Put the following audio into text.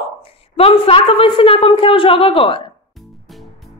Vamos lá que eu vou ensinar como que é o jogo agora.